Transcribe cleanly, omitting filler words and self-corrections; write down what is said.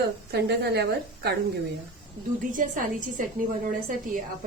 थंड झाल्यावर काढून घेऊया. दुधीच्या सालीची चटणी बनवण्यासाठी आपण